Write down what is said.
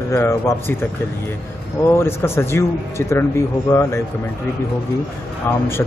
वापसी तक के लिए। और इसका सजीव चित्रण भी होगा, लाइव कमेंट्री भी होगी। आम।